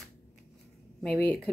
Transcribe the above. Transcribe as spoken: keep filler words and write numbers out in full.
Maybe it could